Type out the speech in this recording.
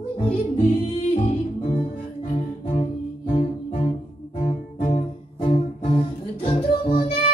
Nimic, măi. Dăm drumul.